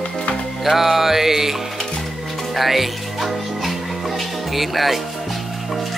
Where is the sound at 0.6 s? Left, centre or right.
Centre.